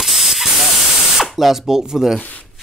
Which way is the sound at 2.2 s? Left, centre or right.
Left.